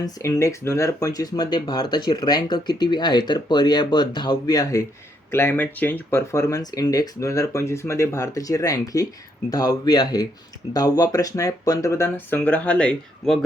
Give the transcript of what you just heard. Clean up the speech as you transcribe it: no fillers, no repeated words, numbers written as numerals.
Index 2025मध्ये भारताची rank कितवी आहे? तर पर्याय ब, 10वी आहे. Climate change performance index 2025मध्ये भारताची रँक ही 10वी आहे. 10वा प्रश्न आहे, पंतप्रधान संग्रहालय व